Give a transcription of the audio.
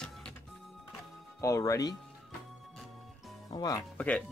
Already? Oh wow. Okay,